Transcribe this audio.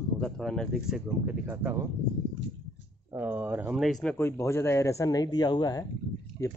उधर थोड़ा नज़दीक से घूम के दिखाता हूँ। और हमने इसमें कोई बहुत ज़्यादा एरेशन नहीं दिया हुआ है। ये।